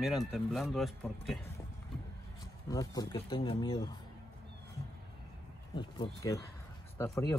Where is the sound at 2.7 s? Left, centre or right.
Centre.